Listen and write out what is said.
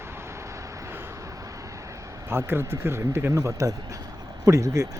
பார்க்குறதுக்கு ரெண்டு கண்ணு பத்தாது, அப்படி இருக்குது.